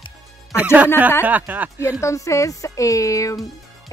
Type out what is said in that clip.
A Jonathan. Y entonces.